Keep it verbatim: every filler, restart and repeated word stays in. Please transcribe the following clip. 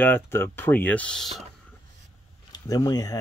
Got the Prius. Then we have.